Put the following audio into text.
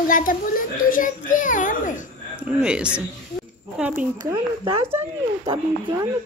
O gato é bonito do jeito que é, mãe. Mesmo. Tá brincando, tá, Zaninho? Tá brincando?